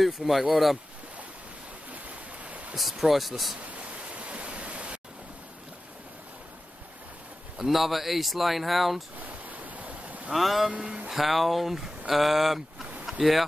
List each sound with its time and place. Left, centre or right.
0.0 s speech: centre
2.7 s speech: centre
4.1 s pink noise: right
7.5 s speech: centre
9.2 s waves: right
10.3 s speech: centre
10.7 s speech: right
11.1 s speech: centre